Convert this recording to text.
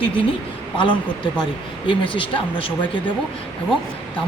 প্রতিদিনই পালন করতে পারি। এই মেসেজটা আমরা সবাইকে দেব এবং।